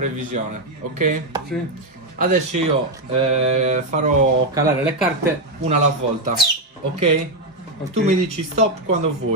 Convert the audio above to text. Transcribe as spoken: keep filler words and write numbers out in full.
Previsione, ok? Sì. Adesso io eh, farò calare le carte una alla volta, ok? Ok. Tu mi dici stop quando vuoi.